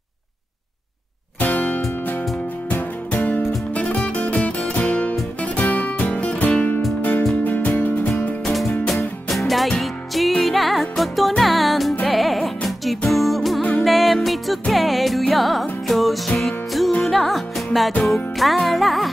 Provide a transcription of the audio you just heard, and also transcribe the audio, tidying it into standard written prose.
大事なことなんて自分で見つけるよ。教室の窓から。